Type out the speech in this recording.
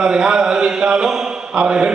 யார் அறிவித்தாலும் அவரை.